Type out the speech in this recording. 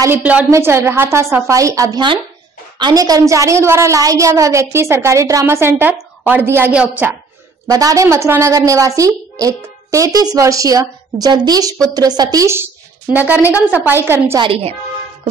खाली प्लॉट में चल रहा था सफाई अभियान। अन्य कर्मचारियों द्वारा लाया गया वह व्यक्ति सरकारी ट्रामा सेंटर और दिया गया उपचार। बता दें, मथुरा नगर निवासी एक 33 वर्षीय जगदीश पुत्र सतीश नगर निगम सफाई कर्मचारी है।